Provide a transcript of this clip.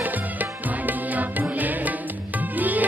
মানিয়া ফুলে।